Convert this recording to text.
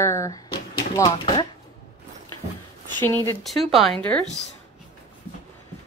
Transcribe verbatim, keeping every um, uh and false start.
Her locker. She needed two binders.